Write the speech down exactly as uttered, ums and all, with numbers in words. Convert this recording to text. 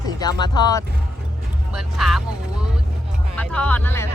ถึงจะเอามาทอด เหมือนขาหมู มาทอดนั่นแหละ.